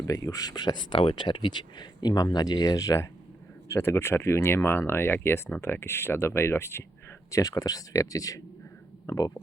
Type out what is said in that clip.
Już przestały czerwić i mam nadzieję, że tego czerwiu nie ma, no a jak jest, no to jakieś śladowe ilości. Ciężko też stwierdzić, no bo w